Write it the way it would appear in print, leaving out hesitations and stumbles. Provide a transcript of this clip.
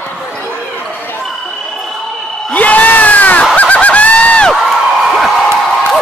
Yeah!